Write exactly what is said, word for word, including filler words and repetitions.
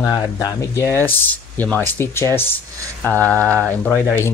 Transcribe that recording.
damages, yung mga stitches, uh, embroidery.